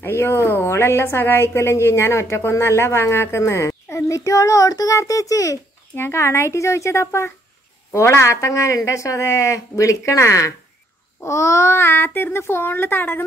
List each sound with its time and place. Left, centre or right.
0.0 s a woman's voice: left
5.9 s a woman's voice: left